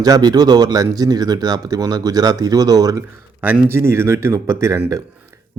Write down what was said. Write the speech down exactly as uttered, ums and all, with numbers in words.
പഞ്ചാബ് ഇരുപത് ഓവറിൽ അഞ്ചിന് ഇരുന്നൂറ്റി നാൽപ്പത്തി മൂന്ന്, ഗുജറാത്ത് ഇരുപത് ഓവറിൽ അഞ്ചിന് ഇരുന്നൂറ്റി മുപ്പത്തി രണ്ട്.